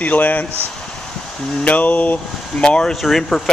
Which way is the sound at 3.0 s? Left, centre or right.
Centre.